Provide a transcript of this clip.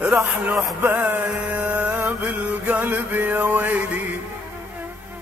رحلوا حبايب القلب يا ويلي.